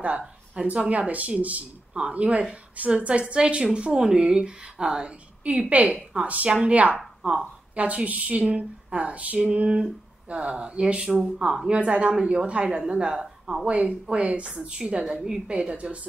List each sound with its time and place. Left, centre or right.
0.7 s a woman's voice: right